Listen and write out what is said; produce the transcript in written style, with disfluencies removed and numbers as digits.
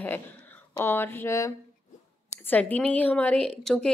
है। और सर्दी में ये हमारे चूँकि।